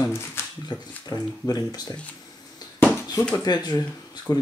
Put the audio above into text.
Как правильно ударение поставить. Суп опять же с куриной.